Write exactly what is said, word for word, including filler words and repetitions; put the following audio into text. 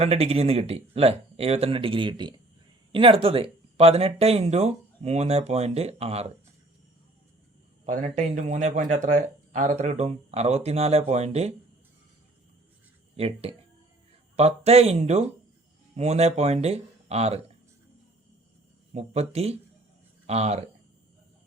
രണ്ട് ഡിഗ്രി എന്ന് കിട്ടി അല്ലേ? എഴുപത്തിരണ്ട് ഡിഗ്രി കിട്ടി. ഇനി അടുത്തത് പതിനെട്ട് ഇൻറ്റു മൂന്ന് പോയിൻറ്റ് ആറ്. പതിനെട്ട് ഇൻറ്റു മൂന്ന് പോയിൻറ്റ് എത്ര ആറ് എത്ര കിട്ടും? അറുപത്തിനാല് പോയിൻറ്റ് എട്ട്. പത്ത് ഇൻറ്റു മൂന്ന് പോയിൻറ്റ് ആറ് മുപ്പത്തി ആറ്.